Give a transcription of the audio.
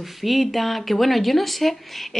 Estufita, que bueno, yo no sé.